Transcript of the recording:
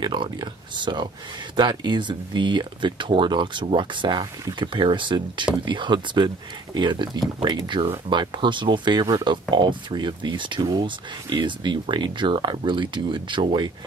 On you. So that is the Victorinox Rucksack in comparison to the Huntsman and the Ranger. My personal favorite of all three of these tools is the Ranger. I really do enjoy